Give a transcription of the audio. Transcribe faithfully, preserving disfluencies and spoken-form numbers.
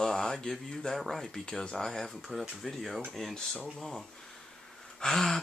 I give you that right because I haven't put up a video in so long.